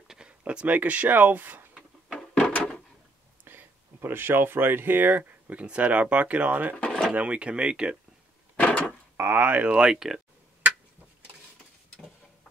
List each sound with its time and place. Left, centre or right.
0.1 s a sound: centre
0.4 s speech: right
2.1 s drawer open or close: left
3.4 s speech: right; by 8.0 s centre
8.5 s a sound: left
9.1 s speech: right; by 10.2 s centre